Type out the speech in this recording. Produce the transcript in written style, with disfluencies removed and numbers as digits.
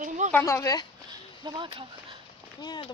Panowie. Do maka. Nie, do